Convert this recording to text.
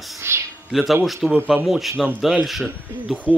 Для того, чтобы помочь нам дальше духовно.